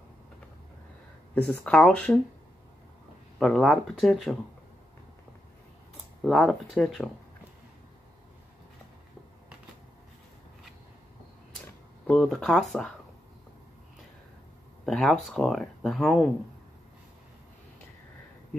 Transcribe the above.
This is caution, but a lot of potential. A lot of potential. Pull the casa, the house card, the home. You